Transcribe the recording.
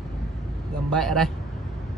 Gầm bệ đây.